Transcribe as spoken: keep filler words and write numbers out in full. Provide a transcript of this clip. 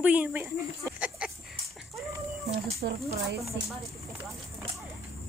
Nasa-surprise.